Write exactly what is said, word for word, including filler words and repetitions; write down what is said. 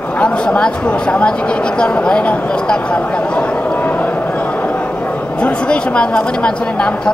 आम समाजको सामाजिक एकीकरण भएन जस्ता खालका कुरा। जुनसुकै समाजमा पनि मान्छेले नाम।